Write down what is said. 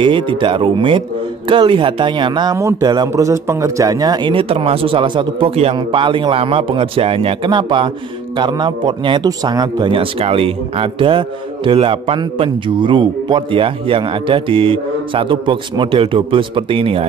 Tidak rumit kelihatannya, namun dalam proses pengerjaannya ini termasuk salah satu box yang paling lama pengerjaannya. Kenapa? Karena portnya itu sangat banyak sekali. Ada 8 penjuru port ya yang ada di satu box model double seperti ini ya.